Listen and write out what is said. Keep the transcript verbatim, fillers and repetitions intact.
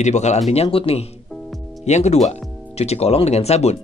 Jadi bakal anti nyangkut nih. Yang kedua, cuci kolong dengan sabun.